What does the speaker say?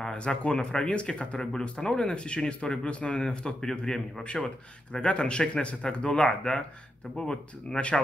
Законов раввинских, которые были установлены в течение истории, были установлены в тот период времени. Вообще вот, когда Гатан Шейх Кнессет Агдула, да, это был вот начало.